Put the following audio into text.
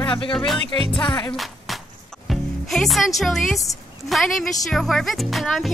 We're having a really great time. Hey Central East, my name is Shira Horvitz and I'm here.